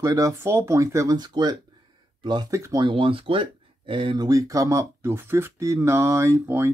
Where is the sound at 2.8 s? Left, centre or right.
Right.